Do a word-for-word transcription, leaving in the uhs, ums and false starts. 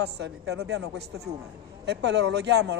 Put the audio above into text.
Passa piano piano questo fiume e poi loro lo chiamano.